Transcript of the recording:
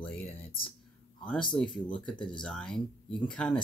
Blade, and it's honestly, if you look at the design, you can kind of